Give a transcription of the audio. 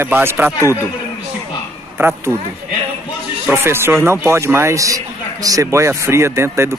É base para tudo. Para tudo. Professor não pode mais ser boia fria dentro da educação.